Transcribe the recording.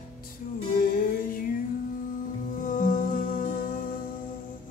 To where you are.